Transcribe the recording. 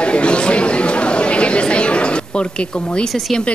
En el desayuno. Porque como dice siempre